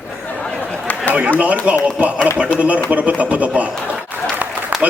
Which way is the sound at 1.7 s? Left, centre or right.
Right.